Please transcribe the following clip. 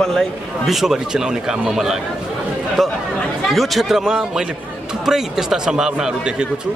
नेपाललाई विश्वभरि चिनाउने काममा म लागेँ। त यो क्षेत्रमा मैले थुप्रै त्यस्ता सम्भावनाहरू देखेको छु।